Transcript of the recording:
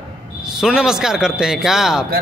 सूर्य नमस्कार करते हैं क्या आप?